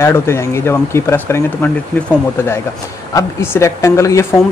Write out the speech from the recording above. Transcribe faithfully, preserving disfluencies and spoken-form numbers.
Add होते जाएंगे। जब हम की प्रेस करेंगे तो कंटिन्यूसली फॉर्म होता जाएगा। अब इस रेक्टेंगल ये फॉर्म।